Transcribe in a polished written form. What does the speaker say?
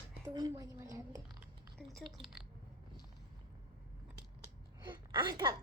너무 많이 말렸는데. 아니, 조금. 아,